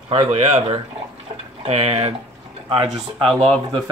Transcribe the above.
Hardly ever. And I love the